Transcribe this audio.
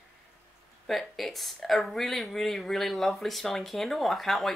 But it's a really, really, really lovely smelling candle. I can't wait